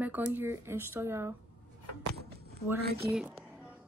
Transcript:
Back on here and show y'all what I get.